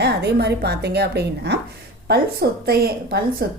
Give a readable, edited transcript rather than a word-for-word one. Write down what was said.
அதே மாதிரி பார்த்தீங்க அப்படின்னா பல் சொத்தை.